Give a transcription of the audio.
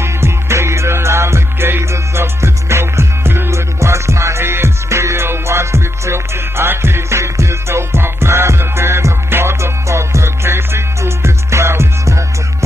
Me later, alligators up to no good. Watch my head swell, watch me tilt. I can't see this dope, I'm blinder than a motherfucker. Can't see through this cloudy smoke.